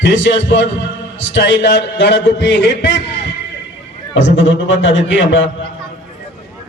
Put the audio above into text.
3 cheers for Styler Garakupi, hip hip. অসংখ্য ধন্যবাদ তাদেরকে। আমরা।